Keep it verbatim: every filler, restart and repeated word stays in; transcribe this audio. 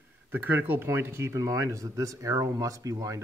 The critical point to keep in mind is that this arrow must be lined